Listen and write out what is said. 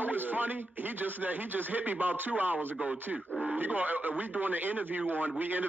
What's funny? He just hit me about 2 hours ago too. We doing an interview on we.